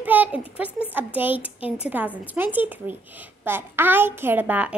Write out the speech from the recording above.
Pet in the Christmas update in 2023, but I cared about